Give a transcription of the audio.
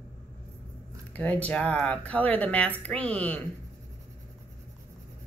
Good job. Color the mask green.